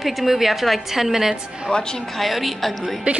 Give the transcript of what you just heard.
Picked a movie after like 10 minutes. We're watching Coyote Ugly.